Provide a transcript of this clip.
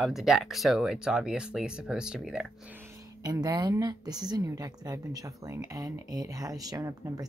deck, so it's obviously supposed to be there. And then this is a new deck that I've been shuffling, and it has shown up number